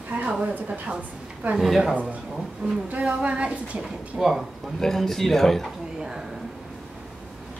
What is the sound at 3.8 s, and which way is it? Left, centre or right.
Speech, centre.